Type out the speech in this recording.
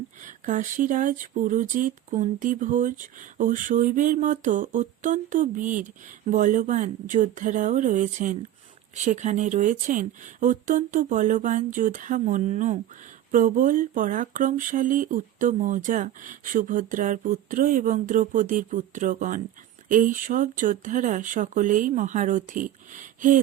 কাশীরাজ, পুরুজিৎ, কুন্তিভোজ ও শৈবের মতো অত্যন্ত বীর বলবান যোদ্ধারাও রয়েছেন। সেখানে রয়েছেন অত্যন্ত বলবান যোধা মন্যু, প্রবল পরাক্রমশালী উত্তমৌজা, সুভদ্রার পুত্র এবং দ্রৌপদীর পুত্রগণ। এই সব যোদ্ধারা সকলেই মহারথী। হে